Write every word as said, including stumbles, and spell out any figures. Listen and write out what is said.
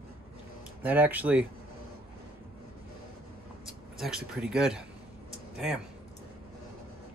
That actually, it's actually pretty good. Damn.